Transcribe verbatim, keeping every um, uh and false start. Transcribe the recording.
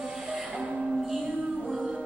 And you would.